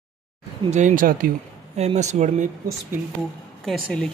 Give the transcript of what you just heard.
जय हिंद साथियों, MS word में पुश पिन को कैसे लिखें।